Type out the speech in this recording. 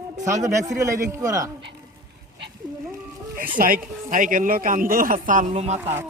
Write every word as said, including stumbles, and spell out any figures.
সাল তো ভ্যাকসিন গেলে কি করা? সাইকেল লো কান্দ আর চাললো মাথা।